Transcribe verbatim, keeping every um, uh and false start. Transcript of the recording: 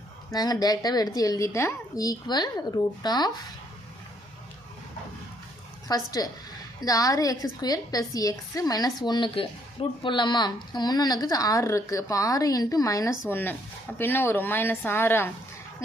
நாங்கள் டேரெக்டாகவே எடுத்து எழுதிட்டேன். Equal root of first இந்த ஆறு x square plus x minus ஒன்றுக்கு ரூட் போடலாமா? முன்னனுக்கு ஆறு இருக்குது. அப்போ ஆறு இன்ட்டு மைனஸ் ஒன்று, அப்போ என்ன வரும்? மைனஸ் ஆறா?